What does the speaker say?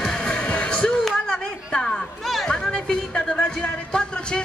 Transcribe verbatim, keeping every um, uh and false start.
Su alla vetta, ma non è finita, dovrà girare quattrocento.